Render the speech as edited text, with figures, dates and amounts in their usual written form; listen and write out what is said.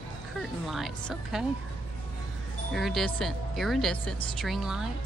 Curtain lights, okay. Iridescent string lights.